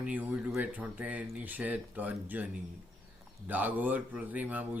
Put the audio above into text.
উঠবে ঠোঁটে নিষেধ তর্জনী, ডাগর প্রতিমা।